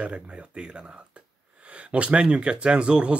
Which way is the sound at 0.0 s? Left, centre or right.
Right.